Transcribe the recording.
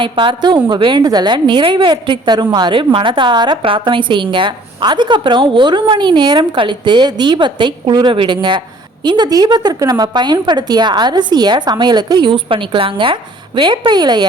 பார்த்து உங்க வேண்டுதலை நிறைவேற்றி தருமாறு மனதார பிரார்த்தனை செய்யுங்க. அதுக்கப்புறம் 1 மணி நேரம் கழித்து தீபத்தை குளிர விடுங்க. இந்த தீபத்திற்கு நம்ம பயன்படுத்திய அரிசியை சமையலுக்கு யூஸ் பண்ணிக்கலாங்க. வேப்ப இலையை